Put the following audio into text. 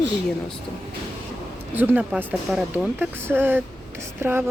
90. Зубна паста Parodontax з.